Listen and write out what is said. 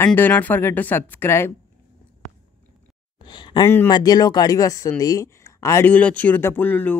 And do not forget to subscribe. And మధ్యలో ఒక అడవి వస్తుంది. ఆ అడవిలో చిరుతపులులు.